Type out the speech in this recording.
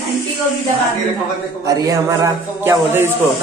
और ये हमारा क्या बोलते हैं इसको?